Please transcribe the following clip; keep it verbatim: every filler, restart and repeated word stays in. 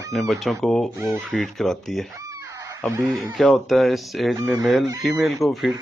अपने बच्चों को वो फीड कराती है। अभी क्या होता है, इस एज में मेल फीमेल को फीड।